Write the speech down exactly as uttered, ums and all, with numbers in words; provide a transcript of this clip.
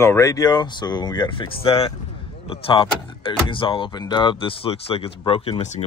No radio, so we gotta fix that. The top, everything's all opened up. This looks like it's broken, missing.